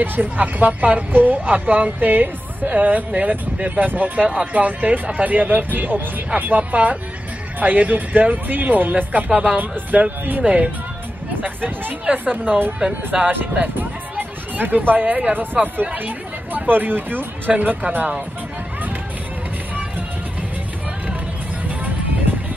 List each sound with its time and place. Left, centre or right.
0.0 s speech: right
3.8 s speech: right
4.2 s speech: right
9.6 s speech: right
10.4 s speech: right
11.4 s speech: right
12.1 s a woman's voice: right
13.1 s speech: centre
13.6 s speech: right
17.5 s speech: right